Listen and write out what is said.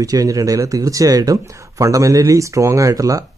ചോദിച്ചു കഴിഞ്ഞിട്ടുണ്ടെങ്കിൽ തീർച്ചയായിട്ടും ഫണ്ടമെന്റലി സ്ട്രോങ് ആയിട്ടുള്ള